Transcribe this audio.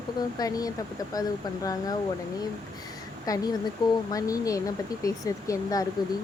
பக்கம் கனியை தப்பு தப்பாக இது பண்ணுறாங்க. உடனே கனி வந்து கோவமாக, நீங்கள் என்னை பற்றி பேசுகிறதுக்கு எந்த அருகதையும்